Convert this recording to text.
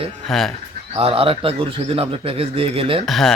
হ্যাঁ। আর আরেকটা গরু সেদিন আপনি প্যাকেজ দিয়ে গেলেন। হ্যাঁ।